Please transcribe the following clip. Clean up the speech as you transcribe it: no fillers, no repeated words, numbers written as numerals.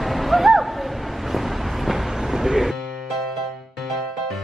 Woohoo!